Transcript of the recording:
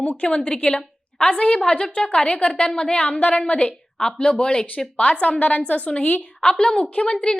मुख्यमंत्री केलं. आजही भाजपच्या कार्यकर्त्यांमध्ये, आमदारांमध्ये आपलं बळ 105 आमदारांचं असूनही आपला मुख्यमंत्री.